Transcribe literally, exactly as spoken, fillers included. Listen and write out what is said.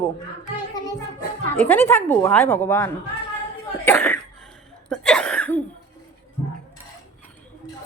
এখানেই থাকবো। হায় ভগবান।